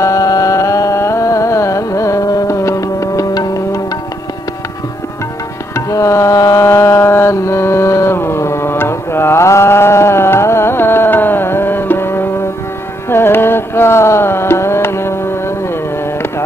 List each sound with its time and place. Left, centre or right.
0.0 s carnatic music: left
5.8 s music: left
13.1 s carnatic music: left